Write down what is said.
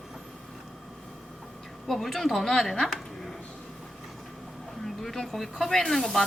와, 물 좀 더 넣어야 되나? 물 좀 거기 컵에 있는 거.